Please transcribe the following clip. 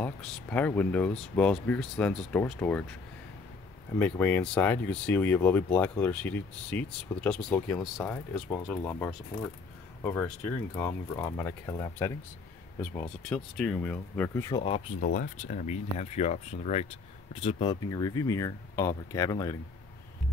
Locks, power windows, as well as mirror lenses, door storage. And make our way inside, you can see we have lovely black leather seats with adjustments located on the side, as well as our lumbar support. Over our steering column, we have our automatic headlamp settings, as well as a tilt steering wheel with our cruise control options on the left and our media hands-free options on the right, which is developing a review mirror of our cabin lighting.